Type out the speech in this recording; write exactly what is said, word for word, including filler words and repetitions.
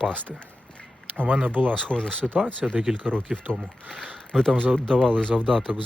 Впасти. У мене була схожа ситуація декілька років тому. Ми там давали завдаток.